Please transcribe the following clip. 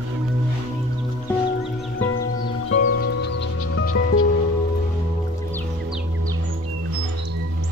(no speech)